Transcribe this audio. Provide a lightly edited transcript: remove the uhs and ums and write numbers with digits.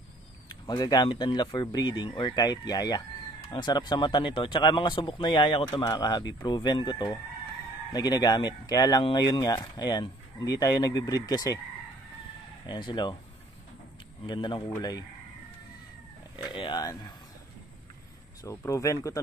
Magagamit na nila for breeding or kahit yaya. Ang sarap sa mata nito. Tsaka mga subok na yaya ko to mga kahabi. Proven ko to na ginagamit. Kaya lang ngayon nga, ayan, hindi tayo nagbe-breed kasi. Ayan sila oh. Ang ganda ng kulay. Ayan. So proven ko to.